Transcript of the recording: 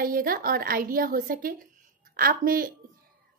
और आइडिया हो सके। आप में।